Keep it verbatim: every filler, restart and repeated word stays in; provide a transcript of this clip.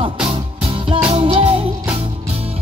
Fly away.